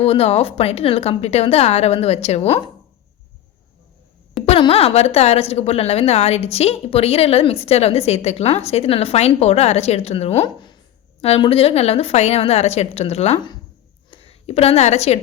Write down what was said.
வந்து ஆஃப் பண்ணிவிட்டு நல்லா கம்ப்ளீட்டாக வந்து ஆற வந்து வச்சிருவோம். இப்போ நம்ம வறுத்து ஆற வச்சிருக்க பொருள் நல்லா வந்து ஆறிடுச்சு. இப்போ ஒரு ஈரம் இல்லாத மிக்ஸி ஜாரில் வந்து சேர்த்துக்கலாம். சேர்த்து நல்லா ஃபைன் பவுடர் அரைச்சி எடுத்துகிட்டு வந்துடுவோம். அது முடிஞ்ச அளவுக்கு நல்லா வந்து ஃபைனாக வந்து அரைச்சி எடுத்துகிட்டு வந்துடலாம். இப்போ நான் வந்து அரைச்சி எடுத்து